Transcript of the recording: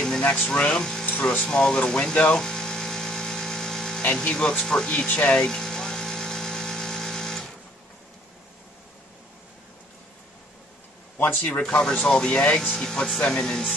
In the next room through a small little window, and he looks for each egg. Once he recovers all the eggs, he puts them in his